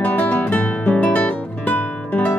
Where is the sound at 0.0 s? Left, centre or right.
Left.